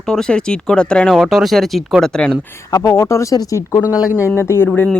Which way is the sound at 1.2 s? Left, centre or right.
Centre.